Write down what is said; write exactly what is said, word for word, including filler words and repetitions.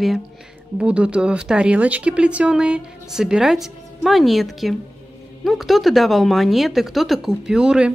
Будут в тарелочки плетеные собирать монетки. Ну, кто-то давал монеты, кто-то купюры.